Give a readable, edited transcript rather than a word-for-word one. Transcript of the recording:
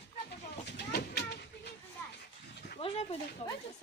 Можно я пойду в комнату?